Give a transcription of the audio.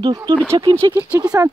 Dur dur bir çakayım, çekil çekil sen.